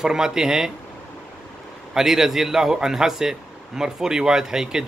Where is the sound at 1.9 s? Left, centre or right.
Centre.